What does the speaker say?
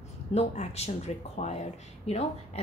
No action required, you know.